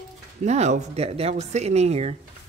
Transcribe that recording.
No, that was sitting in here.